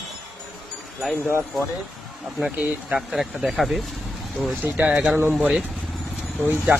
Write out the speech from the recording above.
Line দেওয়ার পরে আপনাকে ডাক্তার একটা দেখাবে, তো সেইটা 11 নম্বরে। তো ওই।